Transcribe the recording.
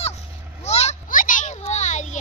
वो वो आ रही है।